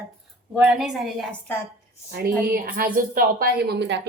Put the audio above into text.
गोळा नाही झालेले असतात. आणि हा जो टॉप आहे मम्मी दाखव.